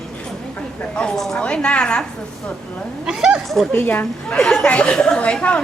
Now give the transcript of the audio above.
โอ้ยน่ารักสุดๆเลย กดหรือยัง ใครสวยเท่า